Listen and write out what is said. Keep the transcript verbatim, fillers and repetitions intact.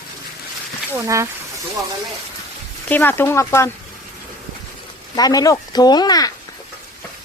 โอ้นะ ถุงออกกันไหม พี่มาถุงออกก่อน ได้ไหมลูกถุงน่ะ